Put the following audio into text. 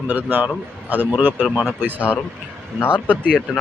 இருந்தாலும் அது முருகப்பெருமானை போய் சாரும். 48.